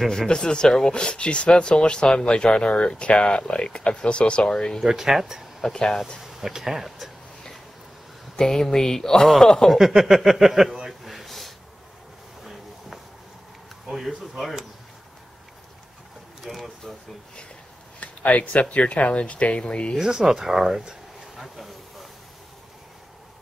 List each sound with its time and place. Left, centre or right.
0.3 s speech: left
4.8 s speech: centre
5.6 s speech: centre
6.2 s speech: centre
8.4 s speech: centre
9.7 s speech: centre
10.9 s a sound: centre
13.8 s speech: centre
16.4 s speech: centre
18.0 s speech: left
20.0 s speech: centre